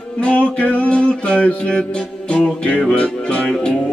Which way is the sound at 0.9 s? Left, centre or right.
Left.